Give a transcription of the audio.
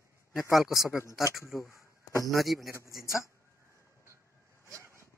नेपालको सबैभन्दा ठुलो नदी भनेर बुझिन्छ।